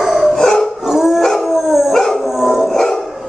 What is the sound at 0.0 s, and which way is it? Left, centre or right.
Dog, centre.